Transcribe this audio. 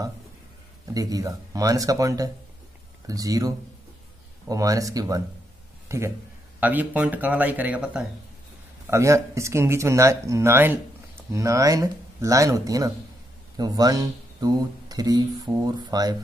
देखिएगा माइनस का पॉइंट है तो 0 और माइनस के 1, ठीक है। अब ये पॉइंट कहाँ लाई करेगा पता है? अब यहाँ इसके बीच में नाइन लाइन होती है ना, 1 2 3 4 5।